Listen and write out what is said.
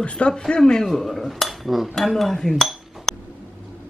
Stop filming. I'm laughing.